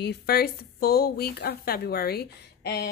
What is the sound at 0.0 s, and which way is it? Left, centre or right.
Speech, left.